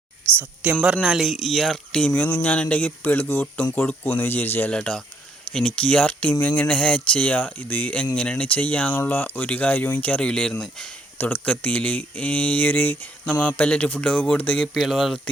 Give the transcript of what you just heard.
സത്യം പറഞ്ഞാൽ ഈ ആർട്ടീമിയൊന്നും ഞാൻ എന്റെ ഗപ്പികൾക്ക് ഒട്ടും കൊടുക്കുമെന്ന് വിചാരിച്ചല്ല കേട്ടോ. എനിക്ക് ഈ ആർട്ടീമിയ എങ്ങനെ ഹാച്ച് ചെയ്യുക, ഇത് എങ്ങനെയാണ് ചെയ്യാന്നുള്ള ഒരു കാര്യവും എനിക്കറിയില്ലായിരുന്നു. തുടക്കത്തിൽ ഈ ഒരു നമ്മ പെല്ലറ്റ് ഫുഡൊക്കെ കൊടുത്ത് ഗപ്പികളെ വളർത്തി.